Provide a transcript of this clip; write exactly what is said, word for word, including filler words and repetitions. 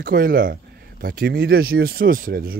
Kojla, pa ti mi ideš i u susret.